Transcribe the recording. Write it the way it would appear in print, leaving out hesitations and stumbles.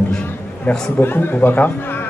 Merci beaucoup, Boubacar.